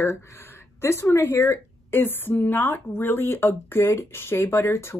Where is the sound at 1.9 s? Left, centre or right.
Left.